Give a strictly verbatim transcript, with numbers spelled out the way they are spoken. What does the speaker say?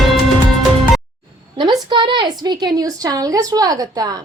ನಮಸ್ಕಾರ, S V K news ಚಾನೆಲ್ಗೆ ಸ್ವಾಗತ.